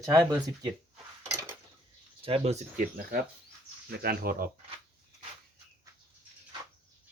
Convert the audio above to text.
ใช้เบอร์ 17 ใช้เบอร์ 17 นะครับ ในการถอดออก